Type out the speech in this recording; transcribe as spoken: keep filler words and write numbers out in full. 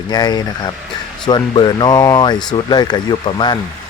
ใหญ่นะครับ ส่วนเบอร์น้อยสุดเลยก็อยู่ประมาณ